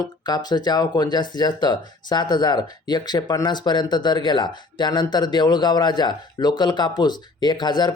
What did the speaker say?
कापसाची आवक होऊन जास्तीत जास्त 7150पर्यंत दर गेला. त्यानंतर देऊळगाव राजा लोकल कापूस 1000.